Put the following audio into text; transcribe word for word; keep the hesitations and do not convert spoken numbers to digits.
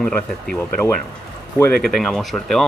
Muy receptivo, pero bueno, puede que tengamos suerte. Vamos.